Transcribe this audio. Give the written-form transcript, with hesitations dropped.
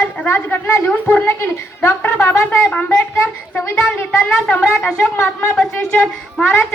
राजघटना लिहून पूर्ण केली. डॉक्टर बाबासाहेब आंबेडकर संविधान लिहिताना सम्राट अशोक, महात्मा बसवेश्वर, महाराज.